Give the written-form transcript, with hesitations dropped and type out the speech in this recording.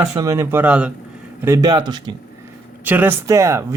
Саме непорядок. Ребятушки, через те в